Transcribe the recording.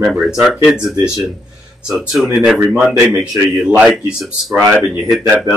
Remember, it's our kids edition, so tune in every Monday. Make sure you like, you subscribe, and you hit that bell.